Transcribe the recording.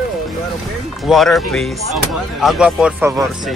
Water, please. Agua, por favor, sí.